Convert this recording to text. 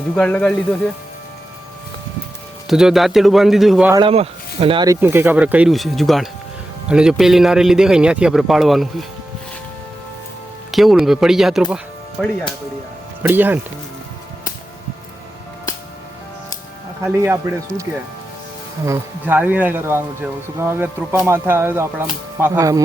જુગાડ લગાડી લીધો છે. તો જો દાંતેડું બાંધી દીધું વાહડામાં અને આ રીતનું કંઈક આપણે કર્યું છે જુગાડ. અને જો પેલી નારેલી દેખાય ત્યાંથી આપણે પાડવાનું છે. કેવું ભાઈ, પડી જાય ત્રોપા? પડી જાય, પડી જાય. પડી જાય ને? આ ખાલી આપણે શું કે જાળવીને કરવાનું છે. શું કામ અગર ત્રોપા માથા આવે તો આપણા માથા. હા.